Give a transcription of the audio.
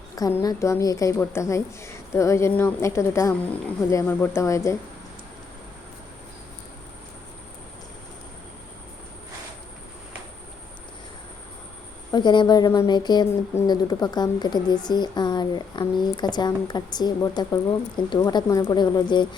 খান না, তো আমি একাই ভর্তা খাই। তো ওই জন্য একটা দুটো আম হলে আমার ভর্তা হয়ে যায়। ওইখানে আবার আমার মেয়েকে দুটো পাকা আম কেটে দিয়েছি, আর আমি কাঁচা আম কাটছি, ভর্তা করব। কিন্তু হঠাৎ মনে পড়ে গেলো যে।